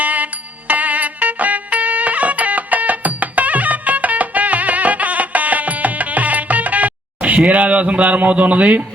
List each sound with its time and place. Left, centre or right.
0.0 s music: right